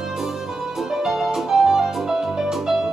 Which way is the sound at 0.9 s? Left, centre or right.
Centre.